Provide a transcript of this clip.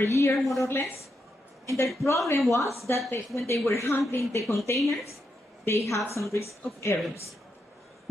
Year, more or less. And the problem was that when they were handling the containers, they have some risk of errors.